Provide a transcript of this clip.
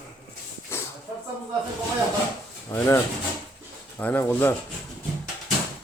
Yaparsa Muzaffer Baba yapar. Aynen. Aynen kullan.